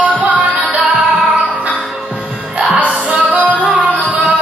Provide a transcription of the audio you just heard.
I struggled on the